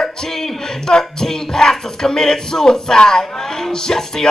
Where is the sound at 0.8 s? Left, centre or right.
Left.